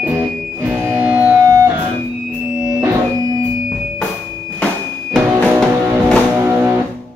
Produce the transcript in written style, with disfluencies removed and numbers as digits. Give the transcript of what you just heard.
(no speech)